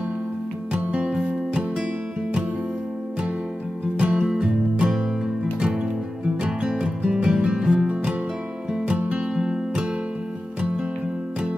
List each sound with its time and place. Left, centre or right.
4.0 s music: right
8.9 s music: right
9.2 s music: right